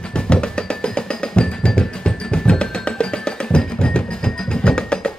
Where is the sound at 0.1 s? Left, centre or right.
Left.